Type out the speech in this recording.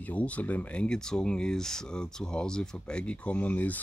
Jerusalem eingezogen ist, zu Hause vorbeigekommen ist.